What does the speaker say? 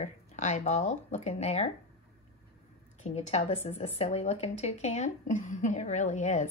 Eyeball looking there. Can you tell this is a silly looking toucan? It really is.